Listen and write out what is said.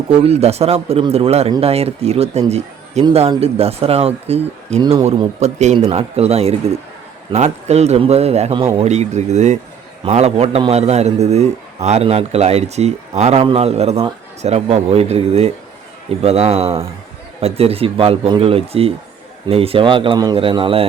கோவில் தசரா பெரும் திருவிழா 2025. இந்த ஆண்டு தசராவுக்கு இன்னும் ஒரு 35 நாட்கள் தான் இருக்குது. நாட்கள் ரொம்பவே வேகமாக ஓடிக்கிட்டு இருக்குது. மாலை போட்ட மாதிரி தான் இருந்தது. 6 நாட்கள் ஆயிடுச்சு. 6ஆம் நாள் விரதம் சிறப்பாக போயிட்டுருக்குது. இப்போ தான் பச்சரிசி பால் பொங்கல் வச்சு இன்றைக்கி செவ்வாய்க்கிழமைங்கிறதுனால.